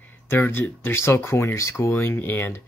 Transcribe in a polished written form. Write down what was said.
They're so cool when you're schooling, and